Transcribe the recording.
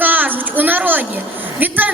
Кажуть у народі. Вітаю.